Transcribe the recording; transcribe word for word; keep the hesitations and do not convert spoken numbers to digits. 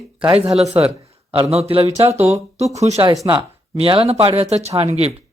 काय झालं सर? अर्णव तिला विचारतो, तू खुश आहेस ना? मिळालं ना पाडव्याचं छान गिफ्ट?